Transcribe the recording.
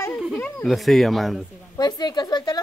Lo sigue amando. Pues sí, que suelte.